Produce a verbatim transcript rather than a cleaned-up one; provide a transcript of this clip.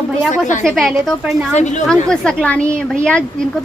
भैया को सबसे पहले तो प्रणाम, अंकुश सकलानी भैया जिनको।